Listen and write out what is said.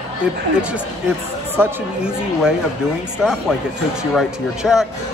It's such an easy way of doing stuff. Like, it takes you right to your check.